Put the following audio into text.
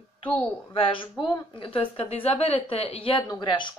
tu vežbu, to jest kada izaberete jednu grešku.